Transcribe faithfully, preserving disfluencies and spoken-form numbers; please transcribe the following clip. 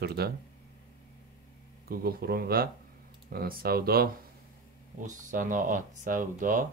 Turda Google Chrome va e, savdo O'zsanoat savdo.